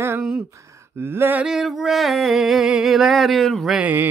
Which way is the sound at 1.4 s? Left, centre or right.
Centre.